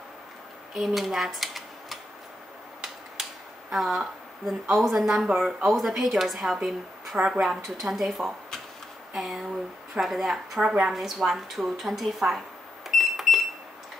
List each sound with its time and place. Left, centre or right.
0.7 s speech: centre
3.7 s a woman's voice: centre
5.0 s speech: centre
5.7 s a woman's voice: centre
7.2 s speech: centre
7.6 s a woman's voice: centre
12.8 s alarm: centre